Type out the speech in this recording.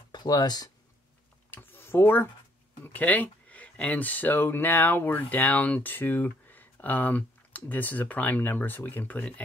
plus 4, okay? And so now we're down to, this is a prime number, so we can put an